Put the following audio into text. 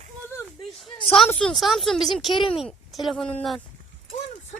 Oğlum 5 lira. Samsun, Samsun bizim Kerim'in telefonundan. Oğlum.